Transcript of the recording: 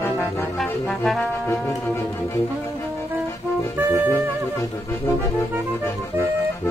(no speech)